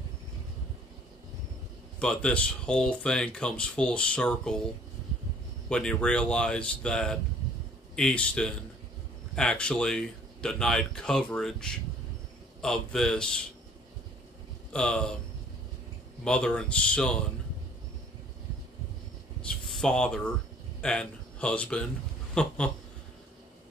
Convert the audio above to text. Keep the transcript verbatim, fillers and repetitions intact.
But this whole thing comes full circle when you realize that Easton actually denied coverage of this uh, mother and son, father and husband.